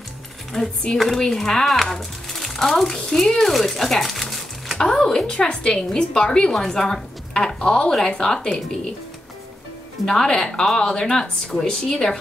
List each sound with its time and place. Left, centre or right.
0.5 s a woman's voice: centre
0.9 s a woman's voice: centre
10.0 s a woman's voice: centre